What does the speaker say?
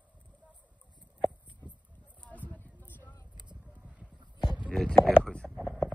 Я тебе хоть.